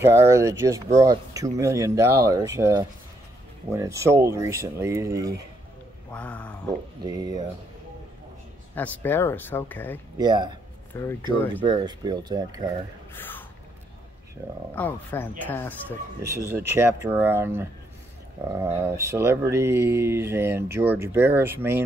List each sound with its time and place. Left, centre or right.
0.3 s speech: centre
6.1 s speech: centre
7.1 s speech: centre
8.7 s speech: centre
10.1 s speech: centre
10.9 s speech: centre
11.6 s speech: centre
13.1 s a sound: centre
14.4 s speech: centre
14.8 s speech: centre
16.4 s speech: centre